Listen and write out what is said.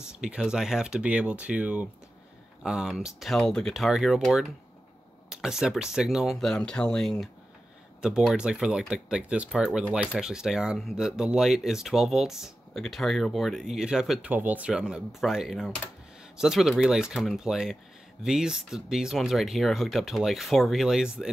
Because I have to be able to tell the GuitarHero board a separate signal that I'm telling the boards, like for like this part where the lights actually stay on. The light is 12 volts. A GuitarHero board, if I put 12 volts through it, I'm gonna fry it, you know. So that's where the relays come in play. These ones right here are hooked up to like 4 relays.